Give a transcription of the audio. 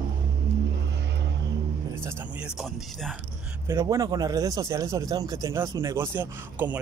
Pero esta está muy escondida. Pero bueno, con las redes sociales ahorita, aunque tenga su negocio como